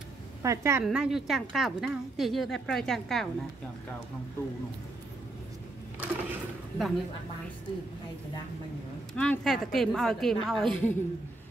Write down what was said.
ប៉ាចាន់ណាយូចាំងកៅណាទីយើងได้ប្រយចាំងកៅណា ចាំងកៅក្នុងទូនោះ ដោះ យើងអត់បានស្ទើរហើយក្រដាសមិញហ៎ អាខែតែគេមកឲ្យគេមកឲ្យ។